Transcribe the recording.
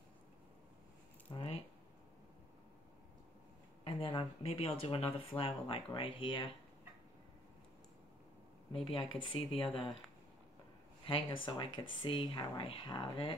All right. And then maybe I'll do another flower like right here. Maybe I could see the other hanger so I could see how I have it.